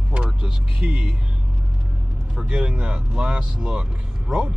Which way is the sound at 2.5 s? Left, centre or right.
Right.